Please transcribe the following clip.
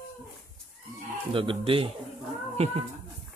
Udah gede.